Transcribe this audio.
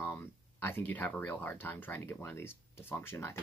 I think you'd have a real hard time trying to get one of these to function.